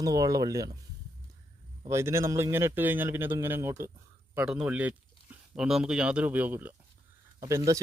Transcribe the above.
പോകാനുള്ള വള്ളിയാണ്. അപ്പോൾ ഇതിനെ നമ്മളിങ്ങനെ ഇട്ട് കഴിഞ്ഞാൽ പിന്നെ ഇതിങ്ങനെ അങ്ങോട്ട് പടർന്ന് വള്ളിയായി, അതുകൊണ്ട് നമുക്ക് യാതൊരു ഉപയോഗമില്ല. അപ്പോൾ എന്താ?